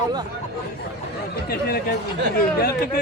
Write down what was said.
कशाला काय?